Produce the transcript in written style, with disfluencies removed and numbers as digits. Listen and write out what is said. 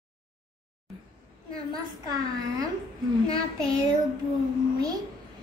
నమస్కారం, నా పేరు భూమి.